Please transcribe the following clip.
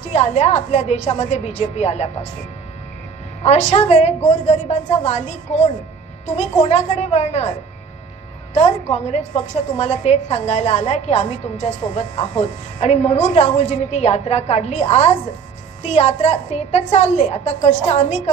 आल्या आपल्या देशामध्ये बीजेपी आल्यापासून. अशा वेळेत गोरगरिबांचा वाली कोण? तुम्ही कोणाकडे वळणार? तर काँग्रेस पक्ष तुम्हाला तेच सांगायला आलाय की आम्ही तुमच्या सोबत आहोत आणि म्हणून राहुलजींनी ती यात्रा काढली. आज ती यात्रा ते तर चालले, आता कष्ट आम्ही.